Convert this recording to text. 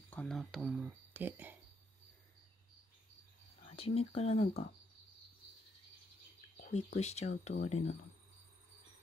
かなと思って、初めからなんか濃くしちゃうとあれなの。